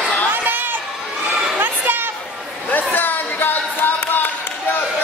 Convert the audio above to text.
Come on, Meg. Come on, Steph. Listen, you guys have fun. You can do it.